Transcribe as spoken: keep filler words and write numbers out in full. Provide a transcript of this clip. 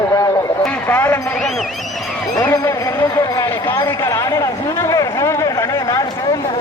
பாலமுருகன் உரிமை Karaikal. ஆடடா, super super. அண்ணே, நான் சேர்ந்து.